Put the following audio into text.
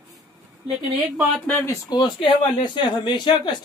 लेकिन एक बात मैं विस्कोस के हवाले से हमेशा।